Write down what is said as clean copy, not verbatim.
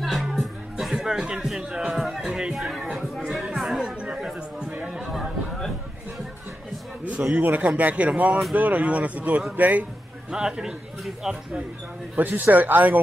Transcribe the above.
This is where we can change the Haitian to better situation. So you want to come back here tomorrow and do it, or you want us to do it today? No, actually, it is up to you. But you said I ain't gonna.